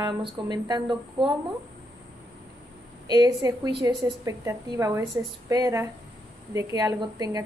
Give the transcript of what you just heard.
Estábamos comentando cómo ese juicio, esa expectativa o esa espera de que algo tenga.